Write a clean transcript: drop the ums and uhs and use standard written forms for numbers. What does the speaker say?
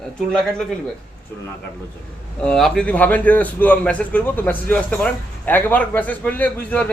চুল না কাটলেও চলবে? চুল না কাটলেও চলবে। আপনি যদি ভাবেন যে শুধু আমি মেসেজ করবো, তো মেসেজেও আসতে পারেন। একবার মেসেজ করলে বুঝতে পারবেন।